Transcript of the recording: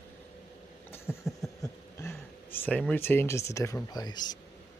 Same routine, just a different place.